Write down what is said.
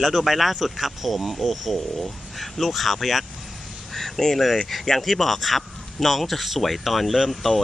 แล้วดูใบล่าสุดครับผมโอ้โห ลูกขาวพยัคฆ์ นี่เลย อย่างที่บอกครับ น้องจะสวยตอนเริ่มโต